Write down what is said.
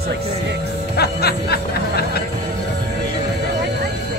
Like six.